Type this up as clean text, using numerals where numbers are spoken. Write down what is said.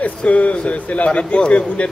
Est-ce que cela veut dire que vous n'êtes